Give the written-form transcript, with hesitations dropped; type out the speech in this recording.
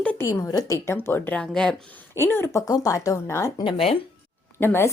Team ஒரு திட்டம் போடுறாங்க. இன்னொரு பக்கம் பார்த்தோம்னா நம்ம நம்ம.